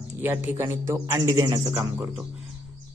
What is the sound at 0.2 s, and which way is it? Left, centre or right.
A man's voice, centre.